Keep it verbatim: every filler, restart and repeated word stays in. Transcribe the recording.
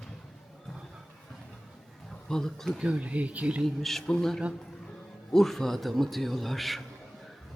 Balıklı Göl heykeliymiş bunlara. Urfa adamı diyorlar.